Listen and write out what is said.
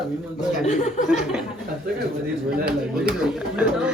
असं काय मध्ये बोलायला लागले?